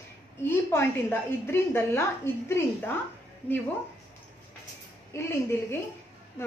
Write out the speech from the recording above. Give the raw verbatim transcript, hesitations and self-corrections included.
ಈ ಪಾಯಿಂಟಿಂದ, ಇದರಿಂದಲ್ಲ, ಇದರಿಂದ ನೀವು ಇಲ್ಲಿಂದ ಇಲ್ಲಿಗೆ.